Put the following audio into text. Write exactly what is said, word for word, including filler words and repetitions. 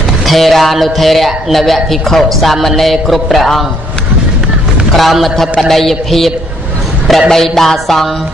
ថេរានុថេរៈនវភិក្ខុសាមណេរគ្រប់ព្រះអង្គ ក្រោមអធិបតីភាពព្រះបិតាសង្ឃ។